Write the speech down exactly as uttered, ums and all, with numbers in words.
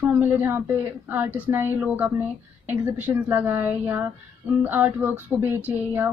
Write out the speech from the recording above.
मिले जहाँ पे आर्टिस्ट, नए लोग अपने एग्जीबिशंस लगाए या उन आर्ट वर्क्स को बेचे या।